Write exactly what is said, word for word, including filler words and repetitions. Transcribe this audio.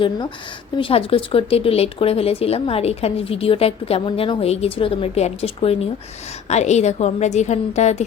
জন্য। তুমি সাজগোজ করতে একটু লেট করে ফেলেছিলাম, আর এখানে ভিডিওটা একটু কেমন যেন হয়ে গিয়েছিলো, তোমরা একটু অ্যাডজাস্ট করে নিও। আর এই দেখো, আমরা যেখানটা।